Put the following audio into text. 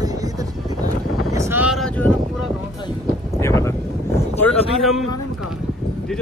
ये सारा जो है ना पूरा गांव था ये वाला। और अभी हम पुराने मकान। जी।